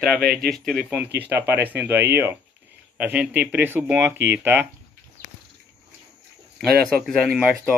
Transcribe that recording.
Através deste telefone que está aparecendo aí, ó. A gente tem preço bom aqui, tá? Olha só que os animais top.